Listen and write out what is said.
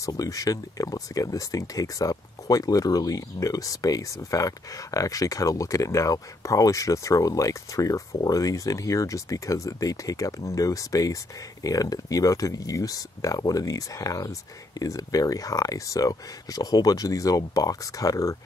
solution. And once again, this thing takes up quite literally no space. In fact, I actually kind of look at it now, probably should have thrown like 3 or 4 of these in here just because they take up no space, and the amount of use that one of these has is very high. So there's a whole bunch of these little box cutter